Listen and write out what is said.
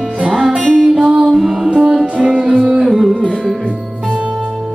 旅の途中。